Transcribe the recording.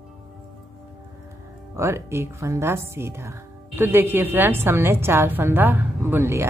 और एक फंदा सीधा। तो देखिए फ्रेंड्स, हमने 4 फंदा बुन लिया।